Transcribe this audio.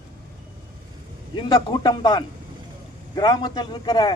இந்த கூட்டம்தான் கிராமத்தில் இருக்கிற.